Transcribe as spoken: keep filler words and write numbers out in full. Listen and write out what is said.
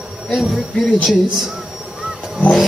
En büyük bir ilçeyiz.